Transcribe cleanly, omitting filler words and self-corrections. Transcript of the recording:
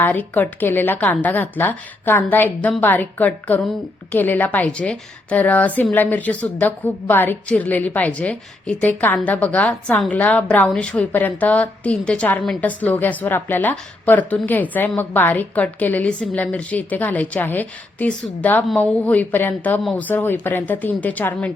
बारीक कट केलेला कांदा घातला. कांदा एकदम बारीक कट करून केलेला पाहिजे. तर सिमला मिरची सुद्धा खूप बारीक चिरलेली पाहिजे. इथे कांदा बघा चांगला ब्राउनिश होईपर्यंत 3 ते 4 मिनिटं स्लो गॅसवर आपल्याला परतून घ्यायचा आहे. मग बारीक कट केलेली सिमला मिरची इथे घालायची आहे. ती सुद्धा मऊ होईपर्यंत, मऊसर होईपर्यंत 3 ते 4 मिनिटं.